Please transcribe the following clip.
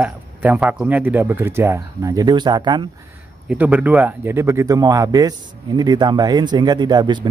Tem vakumnya tidak bekerja. Nah, jadi usahakan itu berdua. Jadi begitu mau habis, ini ditambahin sehingga tidak habis.